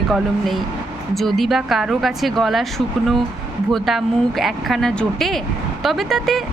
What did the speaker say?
কলম নেই। যদি বা কারো কাছে গলা শুকনো ভোতা মুখ একখানা জোটে, তবে তাতে।